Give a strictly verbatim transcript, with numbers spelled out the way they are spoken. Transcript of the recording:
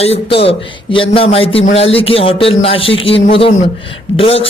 आयुक्त यांना माहिती मिळाली की हॉटेल नाशिक इन मधून ड्रग्ज.